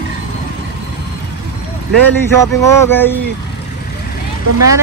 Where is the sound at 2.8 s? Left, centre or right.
Centre.